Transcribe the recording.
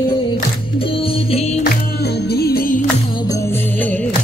દૂધીમાં દીવા બળે.